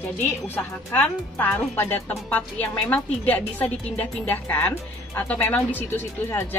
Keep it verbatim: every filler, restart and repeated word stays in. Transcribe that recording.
Jadi usahakan taruh pada tempat yang memang tidak bisa dipindah-pindahkan atau memang di situ-situ saja.